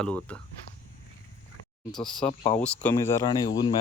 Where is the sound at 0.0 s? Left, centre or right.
Centre.